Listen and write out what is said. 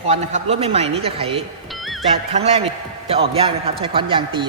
ค้อนนะครับรถใหม่ๆนี้จะไข จะครั้งแรกเนี่ยจะออกยากนะครับ ใช้ค้อนยางตี